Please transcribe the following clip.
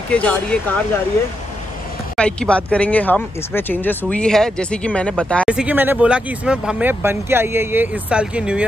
के जा रही है, कार जा रही है। बाइक की बात करेंगे हम, इसमें चेंजेस हुई है जैसे कि मैंने बताया, जैसे कि मैंने बोला कि इसमें हमें बन के आई है ये इस साल की न्यू ईयर।